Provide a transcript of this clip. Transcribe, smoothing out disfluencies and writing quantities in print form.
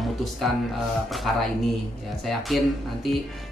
Memutuskan perkara ini. Ya, saya yakin nanti.